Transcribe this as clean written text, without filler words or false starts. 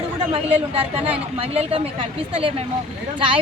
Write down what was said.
కూడా మహిళలు ఉంటారు, కానీ ఆయనకు మహిళలుగా మేము కనిపిస్తలేమేమో. చాయ్.